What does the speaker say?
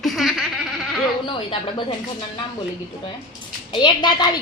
એવું ન હોય તો આપણે બધાને ઘરના નામ બોલી ગયું તો એમ. એક દાંત આવી.